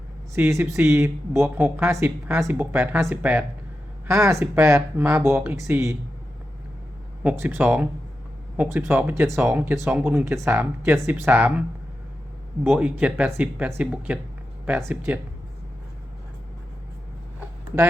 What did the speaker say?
44 บวก 6 50 50 บวก 8 58 58 มาบวกอีก 4 62 62 เป็น 72 72 บวก 1 73 73 บวกอีก 7 80 80 บวก 7 87 ได้